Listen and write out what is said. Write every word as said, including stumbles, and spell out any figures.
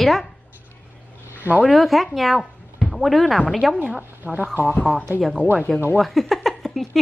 Đó, mỗi đứa khác nhau, không có đứa nào mà nó giống nhau hết. Rồi đó, khò khò tới giờ ngủ rồi, giờ ngủ rồi.